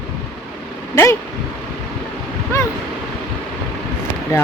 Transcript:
ഡേയ്.